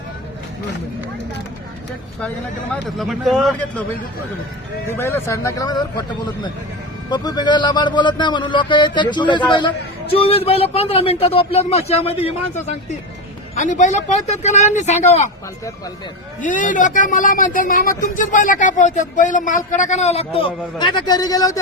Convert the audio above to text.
2 मिनिटं. साडेना केलं माहित असलं पण नोट घेतलं बैल देतो का मी? ते बैल साडेना केलं माहित, खोटं बोलत नाही. पप्पू बेगळे लबाड बोलत नाही म्हणून लोक येतात. 24 बैल, 24 बैल 15 मिनिटात आपल्याच माश्यामध्ये ही माणसं सांगतील. आणि बैल पळतात का नाही यांनी सांगावा. ही लोक मला म्हणतात, मामा, तुमचीच बैल का पळतात? बैल माल कडा का नाव लागतो. आता घरी गेलो होते.